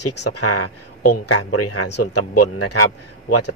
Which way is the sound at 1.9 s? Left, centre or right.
Left.